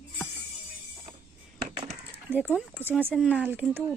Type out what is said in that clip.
দেখুন কুচি মাছের নাল কিন্তু।